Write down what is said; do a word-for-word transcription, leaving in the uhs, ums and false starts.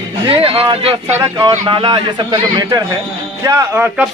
ये जो सड़क और नाला ये सब का जो मैटर है, क्या कब?